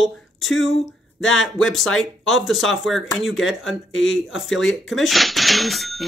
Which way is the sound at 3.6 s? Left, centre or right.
Left.